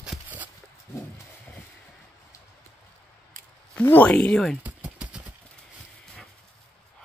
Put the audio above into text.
What are you doing?